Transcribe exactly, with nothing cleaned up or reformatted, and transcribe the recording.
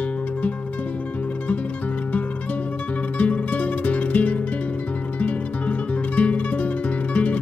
(no speech)